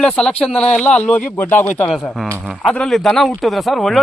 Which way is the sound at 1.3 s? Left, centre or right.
Left.